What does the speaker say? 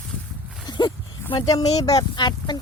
มันจะมีแบบอัดเป็น